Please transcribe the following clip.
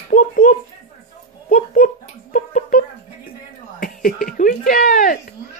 Whoop, whoop. Whoop, whoop. Whoop, whoop, whoop. Who's that?